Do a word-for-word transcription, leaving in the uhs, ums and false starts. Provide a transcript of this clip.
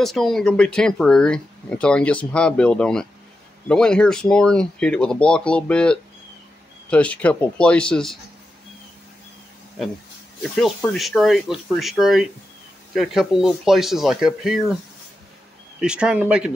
It's only gonna be temporary until I can get some high build on it. But I went here this morning, hit it with a block a little bit, touched a couple of places, and it feels pretty straight, looks pretty straight. Got a couple little places like up here. He's trying to make a